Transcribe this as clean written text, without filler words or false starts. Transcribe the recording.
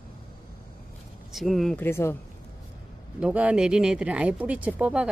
지금 그래서 녹아내린 애들은 아예 뿌리채 뽑아.